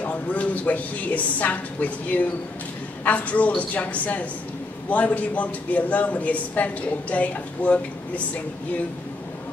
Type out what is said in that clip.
On rooms where he is sat with you. After all, as Jack says, why would he want to be alone when he has spent all day at work missing you?